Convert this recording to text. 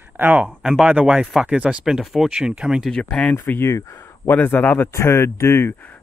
Oh, and by the way, fuckers, I spent a fortune coming to Japan for you. What does that other turd do?